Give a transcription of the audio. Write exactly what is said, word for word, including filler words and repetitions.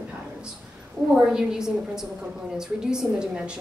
Patterns. Or you're using the principal components, reducing the dimension.